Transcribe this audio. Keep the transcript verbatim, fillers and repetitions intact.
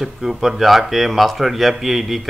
के ऊपर जाके मास्टर या P H D.